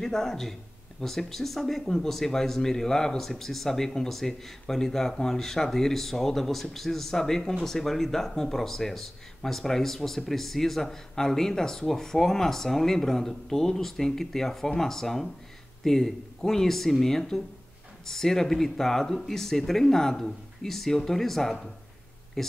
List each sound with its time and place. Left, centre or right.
0.0 s speech: centre